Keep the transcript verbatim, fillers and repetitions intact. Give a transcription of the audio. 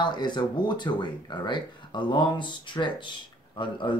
Is a waterway, all right? A long stretch, a, a